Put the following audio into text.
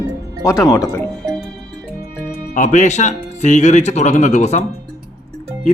ഒറ്റനോട്ടത്തിൽ. അപേക്ഷ സ്വീകരിച്ച് തുടങ്ങുന്ന ദിവസം.